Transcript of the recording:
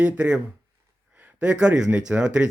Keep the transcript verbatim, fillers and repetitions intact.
Та яка різниця? На тридцять.